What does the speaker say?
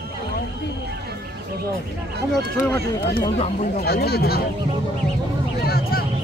형한테 조용한테 가지 얼굴 안 보인다고.